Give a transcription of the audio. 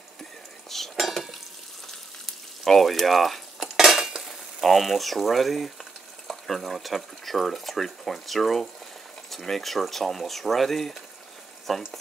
The eggs. Oh yeah. Almost ready. Turn down the temperature to 3.0 to make sure it's almost ready. From